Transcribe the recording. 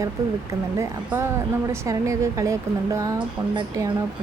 ചേർത്ത് നിൽക്കുന്നുണ്ട്. അപ്പോൾ നമ്മുടെ ശരണ്യൊക്കെ കളിയാക്കുന്നുണ്ട്, ആ പൊണ്ടട്ടയാണോ.